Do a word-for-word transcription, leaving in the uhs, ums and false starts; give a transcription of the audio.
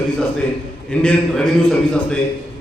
Service असते, Indian revenue service असते.